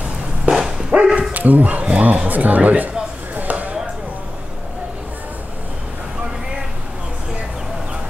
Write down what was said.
Ooh, wow, this guy likes.